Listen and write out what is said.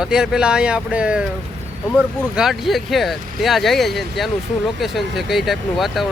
અત્યારે પહેલાં અહીંયા આપણે અમરપુર ઘાટ જે છે ત્યાં જઈએ છીએ, ત્યાંનું શું લોકેશન છે, કઈ ટાઈપનું વાતાવરણ.